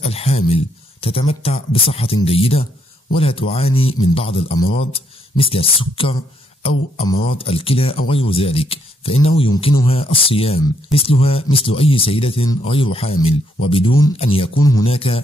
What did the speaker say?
الحامل تتمتع بصحة جيدة ولا تعاني من بعض الأمراض مثل السكر أو أمراض الكلى أو غير ذلك، فإنه يمكنها الصيام مثلها مثل أي سيدة غير حامل، وبدون أن يكون هناك.